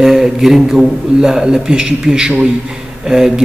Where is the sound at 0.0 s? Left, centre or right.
Centre.